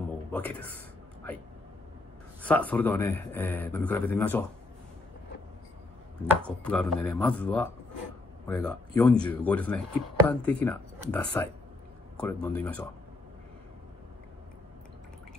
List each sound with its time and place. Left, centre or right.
0.3 s a man's voice: centre
2.4 s speech: centre
6.4 s speech: centre